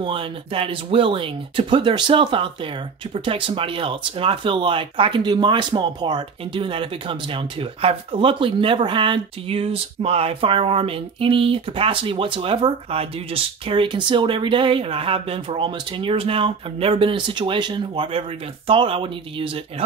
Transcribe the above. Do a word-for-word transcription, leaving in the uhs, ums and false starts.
That is willing to put their self out there to protect somebody else. And I feel like I can do my small part in doing that if it comes down to it. I've luckily never had to use my firearm in any capacity whatsoever. I do just carry it concealed every day, and I have been for almost ten years now. I've never been in a situation where I've ever even thought I would need to use it, and